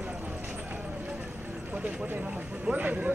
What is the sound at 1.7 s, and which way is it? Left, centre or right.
Speech, right.